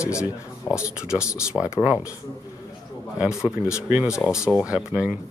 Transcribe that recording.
Easy also to just swipe around. And flipping the screen is also happening.